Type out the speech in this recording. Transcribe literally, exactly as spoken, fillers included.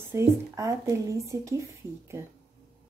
Vocês a delícia que fica.